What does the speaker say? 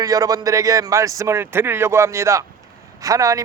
여러분들에게 말씀을 드리려고 합니다. 하나님.